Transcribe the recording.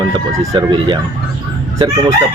Ta po si Sir William. Sir, kumusta?